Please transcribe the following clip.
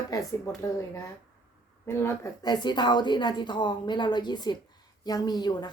180หมดเลยนะ เม็ดละ180แต่สีเทาที่นาทีทองเม็ดละ120ยังมีอยู่นะ